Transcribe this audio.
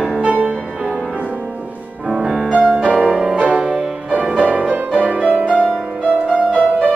(no speech)